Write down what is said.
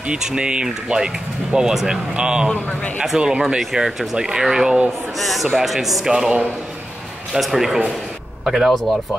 Each named, like, what was it? Little Mermaid. After Little Mermaid characters like Ariel, Sebastian Scuttle. That's pretty cool. Okay, that was a lot of fun.